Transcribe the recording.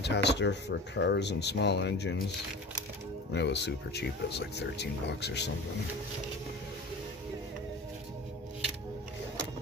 Tester for cars and small engines. It was super cheap. It was like 13 bucks or something.